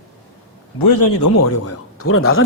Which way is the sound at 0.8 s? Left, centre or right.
Left.